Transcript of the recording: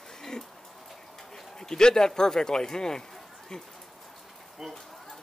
You did that perfectly.